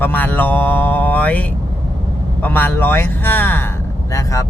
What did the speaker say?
ประมาณ100 ประมาณ105นะครับ